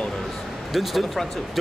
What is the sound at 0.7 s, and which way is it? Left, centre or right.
Speech, centre.